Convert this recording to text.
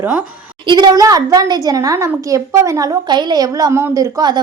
இதில் உள்ள அட்வான்டேஜ் என்னென்னா, நமக்கு எப்போ வேணாலும் கையில் எவ்வளோ அமௌண்ட் இருக்கோ அதை.